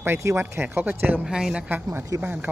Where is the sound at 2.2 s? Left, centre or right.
Right.